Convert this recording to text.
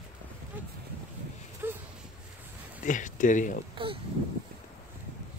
Daddy help.